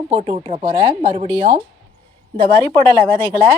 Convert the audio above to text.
போட்டு விட்டுற போகிறேன். மறுபடியும் இந்த வரிப்புடலை விதைகளை.